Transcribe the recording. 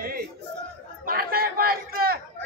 मारता एक बाहेर इकडे.